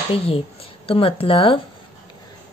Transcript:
पे ये, तो मतलब।